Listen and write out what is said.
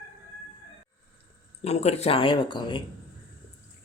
നമുക്കൊരു ചായ വെക്കാവേ.